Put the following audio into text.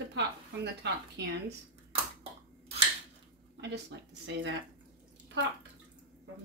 The pop from the top cans. I just like to say that. Pop from